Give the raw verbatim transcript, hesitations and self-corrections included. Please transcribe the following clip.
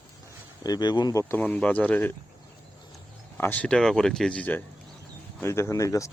এই বেগুন বর্তমান বাজারে আশি টাকা করে কেজি যায়। এই দেখেন এই গাছটা।